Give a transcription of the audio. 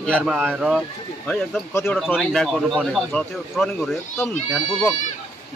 गियरमा आएर है एकदम कतिवटा टर्निङ ब्याक गर्नुपर्ने हुन्छ, त्यो टर्निङहरू एकदम ध्यानपूर्वक।